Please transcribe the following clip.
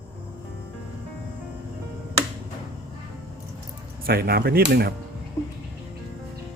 ใส่น้ำไปนิดนึงนะครับ